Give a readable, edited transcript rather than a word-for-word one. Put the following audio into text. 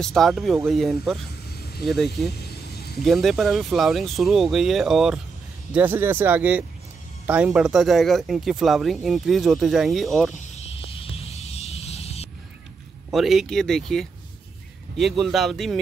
Start भी हो गई है इन पर। ये देखिए गेंदे पर अभी फ्लावरिंग शुरू हो गई है और जैसे जैसे आगे टाइम बढ़ता जाएगा इनकी फ्लावरिंग इंक्रीज होती जाएंगी। और एक ये देखिए, ये गुलदावदी।